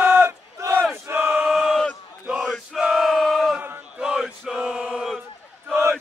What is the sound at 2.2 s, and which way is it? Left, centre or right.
Chant, centre.